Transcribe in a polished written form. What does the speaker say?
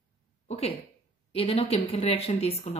Okay, ఏదైనా chemical reaction తీసుకున్నాం.